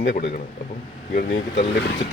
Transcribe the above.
കൊടുക്കണം. അപ്പം ഇങ്ങോട്ട് നീക്കി തള്ളി പിടിച്ചിട്ട്.